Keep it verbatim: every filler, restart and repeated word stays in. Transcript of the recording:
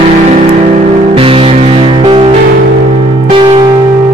(no speech)